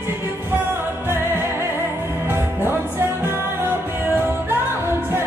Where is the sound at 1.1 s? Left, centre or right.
Right.